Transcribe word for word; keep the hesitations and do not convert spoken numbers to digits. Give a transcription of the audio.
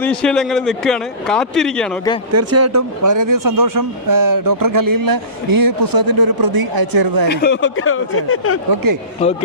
പ്രതീക്ഷയിൽ ഞങ്ങൾ നിൽക്കുകയാണ്, കാത്തിരിക്കുകയാണ്. ഓക്കെ. തീർച്ചയായിട്ടും വളരെയധികം സന്തോഷം. ഏഹ് ഡോക്ടർ ഖലീലിന് ഈ പുസ്തകത്തിന്റെ ഒരു പ്രതി അയച്ചു തരുന്നതായിരിക്കും. Okay. Okay. Okay.